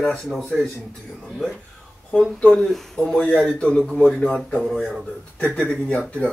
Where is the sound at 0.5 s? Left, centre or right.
Centre.